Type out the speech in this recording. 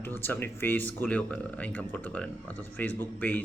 হচ্ছে আপনি page খুলেও income করতে পারেন, অর্থাৎ ফেসবুক পেজ।